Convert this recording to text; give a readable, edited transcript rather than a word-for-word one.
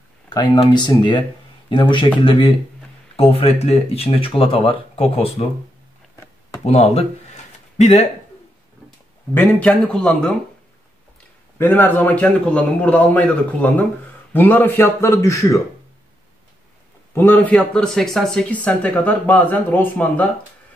Kayınlam yesin diye. Yine bu şekilde bir gofretli, içinde çikolata var. Kokoslu. Bunu aldık. Bir de benim kendi kullandığım, benim her zaman kendi kullandığım, burada Almanya'da da kullandığım, bunların fiyatları düşüyor. Bunların fiyatları 88 sente kadar bazen Rossmann'da.